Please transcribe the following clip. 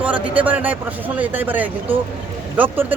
ওরা দিতে পারে নাই প্রশাসন এটাই পারে, কিন্তু ডক্টরদের।